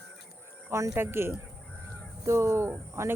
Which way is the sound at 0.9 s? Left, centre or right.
Right.